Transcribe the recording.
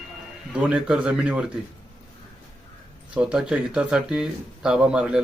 2 acre जमिनीवरती स्वतःच्या हितासाठी ताबा मारलेला.